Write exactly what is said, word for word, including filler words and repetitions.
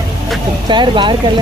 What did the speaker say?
तो पैर बाहर कर।